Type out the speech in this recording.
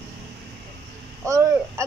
और।